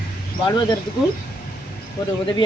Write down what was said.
வாழ்வதற்கும் ஒரு உதவியாக.